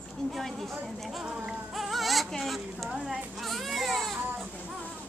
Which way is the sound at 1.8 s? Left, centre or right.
Centre.